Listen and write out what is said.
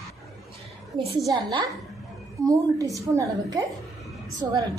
Mixie ஜாரில் 3 teaspoon அளவுக்கு sugar.